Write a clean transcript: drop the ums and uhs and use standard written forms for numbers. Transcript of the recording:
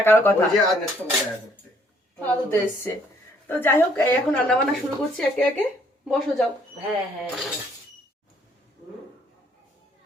কারো কথা। ওই যে আজের সঙ্গে দেখা করতে। থালা ধুতে এসছে। তো যাই হোক, এই এখন রান্না বান্না শুরু করছি একে একে। বসো, যাও। হ্যাঁ হ্যাঁ।